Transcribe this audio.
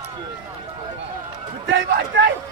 Meteen, meteen!